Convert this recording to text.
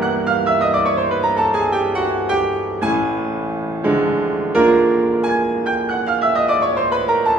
(no speech)